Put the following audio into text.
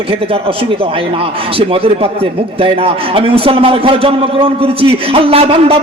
খেতে যার অসুবিধা হয় না, সে মদের পাত্রে মুখ দেয় না। আমি মুসলমানের ঘরে জন্মগ্রহণ করেছি, আল্লাহ বান্দা।